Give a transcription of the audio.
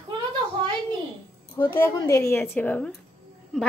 এখনো তো হয়নি। হতে এখন দেরি আছে বাবা।